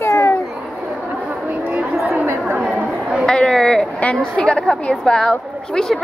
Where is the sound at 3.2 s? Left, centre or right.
Centre.